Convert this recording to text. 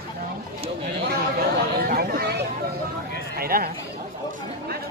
Thầy đó hả?